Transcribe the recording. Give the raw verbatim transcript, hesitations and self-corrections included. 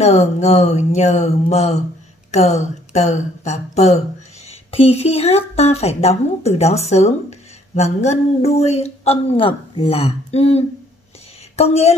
N, ngờ, nhờ, mờ, cờ, tờ và pờ. Thì khi hát ta phải đóng từ đó sớm và ngân đuôi âm ngậm là ư. Có nghĩa.